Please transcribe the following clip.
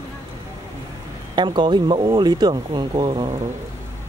Em có hình mẫu lý tưởng của.